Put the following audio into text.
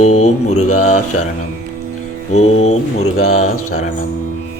ஓம் முருகா சரணம். ஓம் முருகா சரணம்.